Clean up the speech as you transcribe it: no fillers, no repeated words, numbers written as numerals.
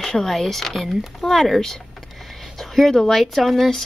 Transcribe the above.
Specialize in ladders. So here are the lights on this.